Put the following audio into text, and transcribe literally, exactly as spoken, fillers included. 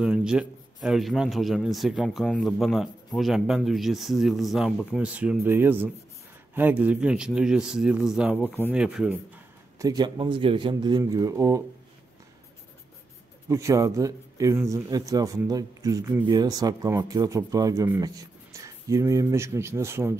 Önce Ercüment Hocam Instagram kanalında bana hocam ben de ücretsiz yıldızname bakımı istiyorum diye yazın. Herkese gün içinde ücretsiz yıldızname bakımını yapıyorum. Tek yapmanız gereken dediğim gibi o bu kağıdı evinizin etrafında düzgün bir yere saklamak ya da toprağa gömmek. yirmi yirmi beş gün içinde sonucu.